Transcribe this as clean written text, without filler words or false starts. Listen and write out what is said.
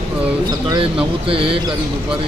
सकाळी 9 ते 1 आणि दुपारी.